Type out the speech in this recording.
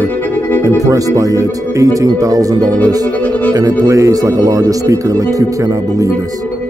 Impressed by it. $18,000, and it plays like a larger speaker, like you cannot believe this.